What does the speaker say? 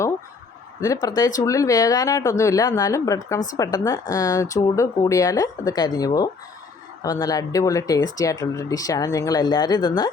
ഇതിന് പ്രത്യേകിച്ച് ഉള്ളിൽ വേകാനായിട്ടൊന്നുമില്ല, എന്നാലും ബ്രെഡ് ക്രംസ് പെട്ടെന്ന് ചൂട് കൂടിയാൽ അത് കരിഞ്ഞു പോകും. അപ്പോൾ നല്ല അടിപൊളി ടേസ്റ്റി ആയിട്ടുള്ളൊരു ഡിഷാണ്. നിങ്ങളെല്ലാവരും ഇതൊന്ന്